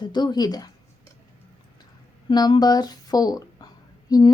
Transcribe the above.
ಇದೆ. ನಂಬರ್ 4. ಇನ್ನು.